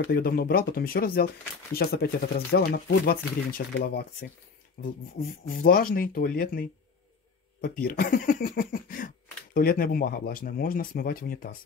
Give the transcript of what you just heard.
Как-то ее давно брал, потом еще раз взял. И сейчас опять этот раз взял. Она по 20 гривен сейчас была в акции. Влажный туалетный папир. Туалетная бумага влажная. Можно смывать в унитаз.